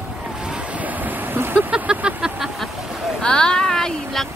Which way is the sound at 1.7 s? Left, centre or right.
Centre.